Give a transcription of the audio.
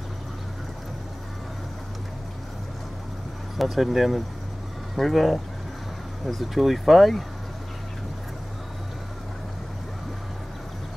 So that's heading down the river. There's the Julie Fay.